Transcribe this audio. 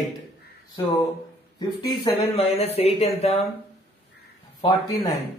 So 57 minus 8 ఎంత? 49.